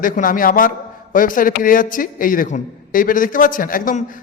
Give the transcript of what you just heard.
দেখুন, আমি আবার ওয়েবসাইটে ফিরে যাচ্ছি। এই দেখুন, এই পেজে দেখতে পাচ্ছেন একদম।